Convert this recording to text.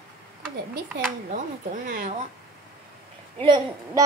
Có thể biết thêm lỗ là chỗ nào á. Lên.